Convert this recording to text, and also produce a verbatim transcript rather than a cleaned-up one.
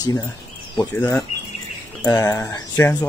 呢，我觉得，呃，虽然说。